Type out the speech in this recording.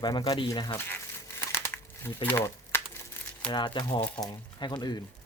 ไว้มันก็ดีนะครับ มีประโยชน์ เวลาจะห่อของให้คนอื่น